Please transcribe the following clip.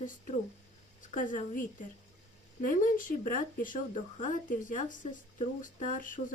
Сестру, сказав вітер. Найменший брат пішов до хати, взяв сестру старшу.